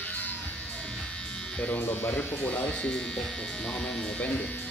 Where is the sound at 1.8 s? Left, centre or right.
Left.